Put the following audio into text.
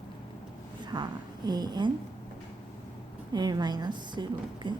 4an 1 마이너스 로그.